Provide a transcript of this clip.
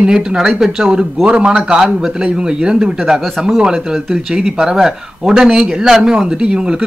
நேற்று நடைபெற்ற ஒரு கோரமான கார் விபத்துல இவங்க இறந்து விட்டதாக சமூக வலைதளத்தில் செய்தி பரவ உடனே எல்லாருமே வந்துட்டு இவங்களுக்கு